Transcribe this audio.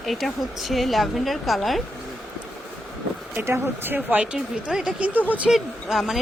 এটা হচ্ছে lavender colour, এটা হচ্ছে হোয়াইটের ভিতর। এটা কিন্তু হচ্ছে মানে।